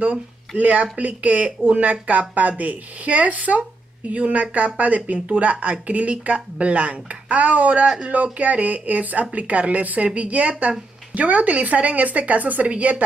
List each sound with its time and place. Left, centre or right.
0.6 s speech: right